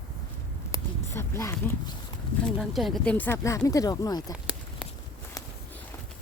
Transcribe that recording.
เต็มสับลาบนี่ ข้างหลังจอยก็เต็มสับลาบมีแต่ดอกหน่อยจ้ะ